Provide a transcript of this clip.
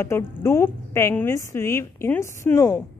तो do penguins live in snow?